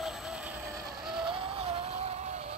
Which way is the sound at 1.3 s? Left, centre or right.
Centre.